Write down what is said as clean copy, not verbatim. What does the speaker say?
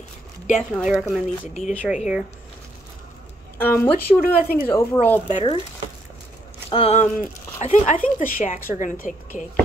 Definitely recommend these Adidas right here. Which shoe do I think is overall better? I think the Shaqs are gonna take the cake.